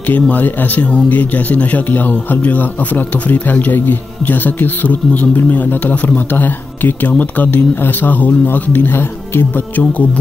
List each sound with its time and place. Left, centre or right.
0.1 s a man's voice: left